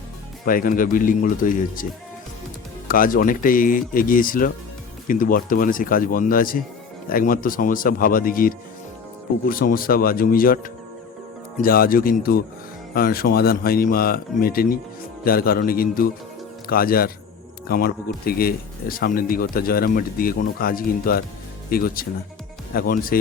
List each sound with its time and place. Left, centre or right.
0.4 s speech: left